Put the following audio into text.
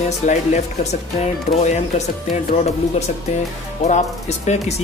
हैं, slide left कर सकते हैं, ड्रॉ एम कर सकते हैं, ड्रॉ डब्ल्यू कर सकते हैं और आप इस पर किसी।